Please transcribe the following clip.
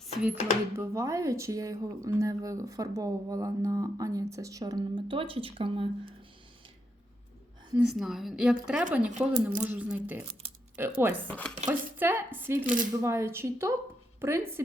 Світловідбиваючий, я його не вифарбовувала на. А ні, це з чорними точечками. Не знаю, як треба, ніколи не можу знайти. Ось це світловідбиваючий топ. В принципі,